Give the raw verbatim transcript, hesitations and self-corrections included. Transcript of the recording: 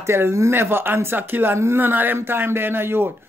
Kartel never answer Killer none of them time there in a youth.